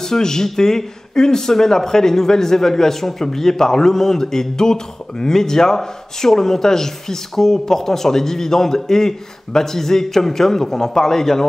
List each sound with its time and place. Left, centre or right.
0.0 s speech: centre